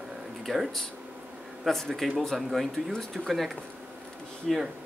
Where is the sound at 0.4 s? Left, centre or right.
Centre.